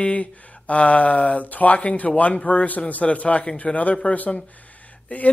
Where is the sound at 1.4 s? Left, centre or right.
Left.